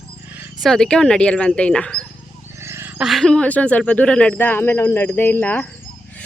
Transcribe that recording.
So ಅದಕ್ಕೆ ಅವ್ನು ನಡೆಯಲ್ವಂತೆ. ಇನ್ನು ಆಲ್ಮೋಸ್ಟ್ ಒಂದು ಸ್ವಲ್ಪ ದೂರ ನಡೆದ, ಆಮೇಲೆ ಅವ್ನು ನಡೆದೇ ಇಲ್ಲ.